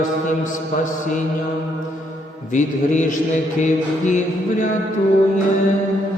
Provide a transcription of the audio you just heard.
Їм спасіння, від грішників їх врятує.